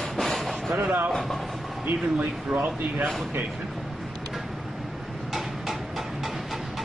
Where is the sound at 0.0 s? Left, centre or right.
Centre.